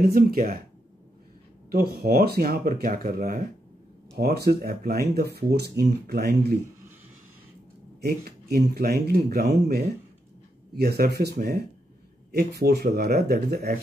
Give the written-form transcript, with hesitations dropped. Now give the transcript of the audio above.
Mechanism क्या है? तो हॉर्स यहाँ पर क्या कर रहा है, horse is applying the force inclinedly. एक इंक्लाइंडली ग्राउंड में या सरफेस में एक फोर्स लगा रहा है, that is the.